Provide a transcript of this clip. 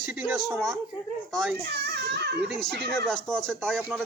সিটিংয়ের সময়, তাই মিটিং সিটিংয়ে ব্যস্ত আছে, তাই আপনারা।